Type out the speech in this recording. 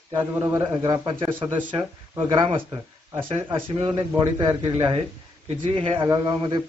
त्याचबरोबर ग्रामपंचायत सदस्य व ग्रामस्थ अशी मिळून एक बॉडी तयार केलेली आहे की जी हे आगाव गावामध्ये.